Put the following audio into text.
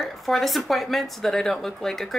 For this appointment so that I don't look like a